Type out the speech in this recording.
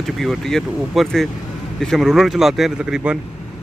चुकी होती है। तो ऊपर से जिसे हम रोलर चलाते हैं तो तकरीबन।